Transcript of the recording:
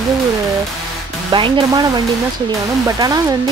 ஒரு பயங்கரமான வண்டின்னு தான் சொல்லி ஆகணும். பட் ஆனால் வந்து.